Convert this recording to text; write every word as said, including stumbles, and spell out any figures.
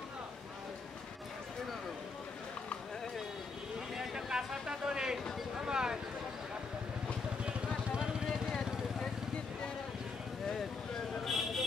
একটা কাঁচাটা ধরে।